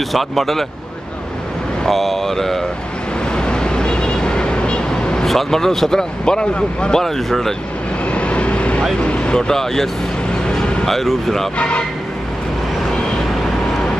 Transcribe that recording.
7 model है और 7 model 17 12 registered है जी। Toyota IS high roof जनाब।